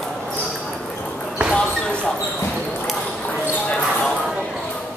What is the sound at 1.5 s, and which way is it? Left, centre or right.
Basketball bounce, centre.